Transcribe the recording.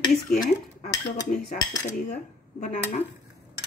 Piece किए हैं, आप लोग अपने हिसाब से करिएगा बनाना।